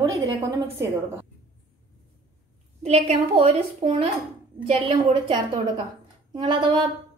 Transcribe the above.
കൂടി ഇതിലേക്കൊന്ന് മിക്സ് ചെയ്ത് കൊടുക്കാം. ഇതിലേക്ക് നമുക്ക് ഒരു സ്പൂണ് ജെല്ലും കൂടി ചേർത്ത് കൊടുക്കാം. നിങ്ങളഥവാ